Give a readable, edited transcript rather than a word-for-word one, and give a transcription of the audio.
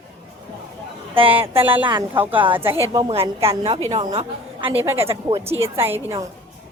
แต่แต่ละร้านเขาก็จะเฮ็ดบ่เหมือนกันเนาะพี่น้องเนาะอันนี้เพิ่นก็จะขูดชีสใส่พี่น้อง